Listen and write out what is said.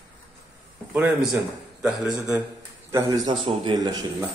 Bura evimizin dəhlizidir. Dəhlizdən solda yerləşir.